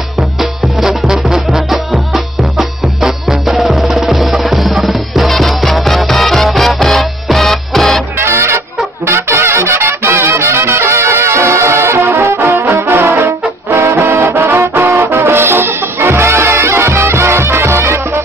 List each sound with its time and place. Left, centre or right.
0.4 s music: centre
8.2 s music: right